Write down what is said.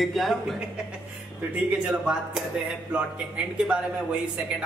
देख के आया हूँ मैं। तो ठीक है, चलो बात करते हैं प्लॉट के एंड के बारे में। वही सेकंड।